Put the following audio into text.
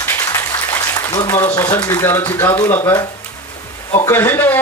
Nun maro social media lo chikadu lape. Oke, hilo.